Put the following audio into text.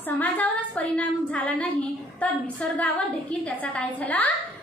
समाजावरच परिणाम झाला नाही, तर निसर्गावर देखील त्याचा काय झाला?